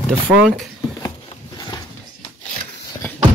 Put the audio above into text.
The frunk.